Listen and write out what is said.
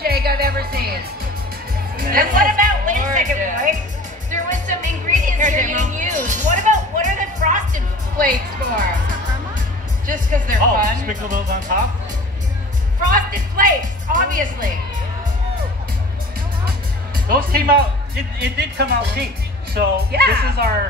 Shake I've ever seen. And what about, wait a second, Roy. There was some ingredients here you didn't use. What are the Frosted Flakes for? Just because they're fun. Sprinkle those on top. Frosted Flakes, obviously. Those came out, it did come out pink. So yeah. This is our